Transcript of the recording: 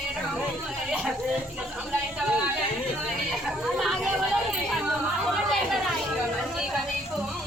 మంచిగా మీకు.